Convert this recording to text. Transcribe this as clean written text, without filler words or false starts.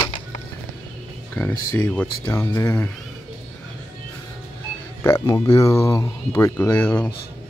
Gotta see what's down there. Batmobile, brick layers.